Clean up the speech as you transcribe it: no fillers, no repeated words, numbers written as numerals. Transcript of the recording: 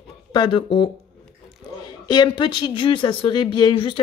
Pas de haut. Et un petit du, ça serait bien, juste.